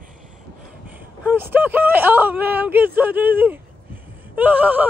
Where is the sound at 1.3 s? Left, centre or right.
Centre.